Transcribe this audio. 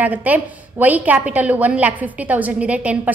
ಆಗುತ್ತೆ. Y capital 1,50,000 ಇದೆ, 10.